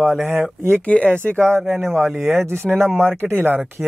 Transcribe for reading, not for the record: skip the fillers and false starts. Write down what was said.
वाले हैं। ये कि ऐसी कार रहने वाली है जिसने ना मार्केट हिला रखी है।